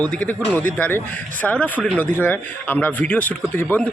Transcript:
ওদিকে দেখুন নদীর ধারে শেওড়াফুলির নদীর ধারে আমরা ভিডিও শ্যুট করতেছি বন্ধু।